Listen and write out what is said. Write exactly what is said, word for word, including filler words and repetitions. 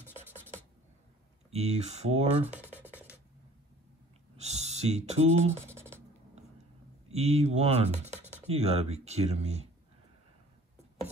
E four, C two, E one. You gotta be kidding me.